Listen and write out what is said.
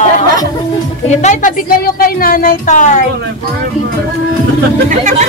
Sige, tay, tabi kayo kay nanay, tay.